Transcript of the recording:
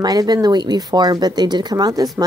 Might have been the week before, but they did come out this month.